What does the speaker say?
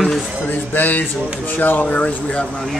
For these bays and shallow areas we have around here.